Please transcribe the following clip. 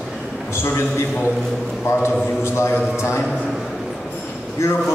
The Serbian people, part of Yugoslavia at the time. Europe.